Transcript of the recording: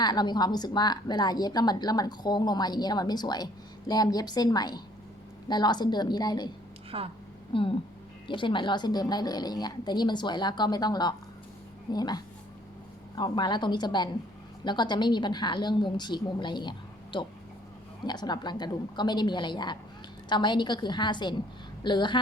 เรามีความรู้สึกว่าเวลาเย็บแล้วมันโค้งลงมาอย่างเงี้ยแล้วมันไม่สวย แรมเย็บเส้นใหม่ แล้วเลาะเส้นเดิมนี้ได้เลย ค่ะ เย็บเส้นใหม่เลาะเส้นเดิมได้เลยอะไรอย่างเงี้ย แต่นี่มันสวยแล้วก็ไม่ต้องเลาะ นี่เห็นไหมออกมาแล้วตรงนี้จะแบน แล้วก็จะไม่มีปัญหาเรื่องมุมฉีกมุมอะไรอย่างเงี้ย จบ เนี่ยสำหรับรังกระดุมก็ไม่ได้มีอะไรยากจำไว้อันนี้ก็คือ5เซนหรือ